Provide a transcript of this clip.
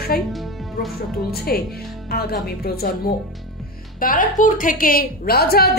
প্রশ্ন তুলছে আগামী প্রজন্ম। ব্যারাকপুর থেকে রাজা।